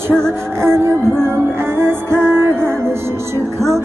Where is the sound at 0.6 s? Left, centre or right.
Right.